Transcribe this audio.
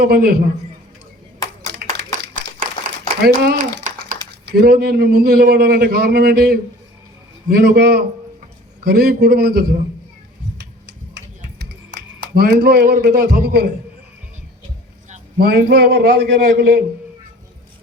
పనిచేసిన. అయినా ఈరోజు నేను మీ ముందు నిలబడాలంటే కారణం ఏంటి? నేను ఒక గరీబ్ కుటుంబం నుంచి వచ్చిన. మా ఇంట్లో ఎవరు పెద్ద చదువుకోలే, మా ఇంట్లో ఎవరు రాజకీయ నాయకులు లేరు.